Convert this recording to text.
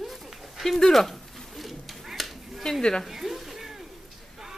힘들어. 힘들어.